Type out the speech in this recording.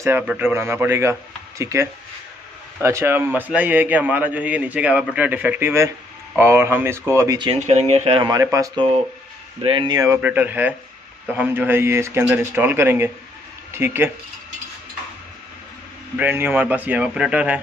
Evaporator बनाना पड़ेगा, ठीक है। अच्छा, मसला ये है कि हमारा जो है ये नीचे का एवापोरेटर डिफेक्टिव है और हम इसको अभी चेंज करेंगे। खैर हमारे पास तो brand new evaporator है, तो हम जो है ये इसके अंदर इंस्टॉल करेंगे, ठीक है। ब्रांड न्यू हमारे पास ये एवापोरेटर है।